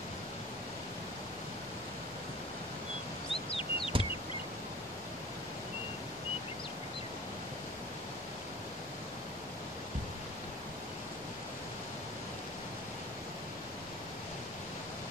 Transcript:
(no speech)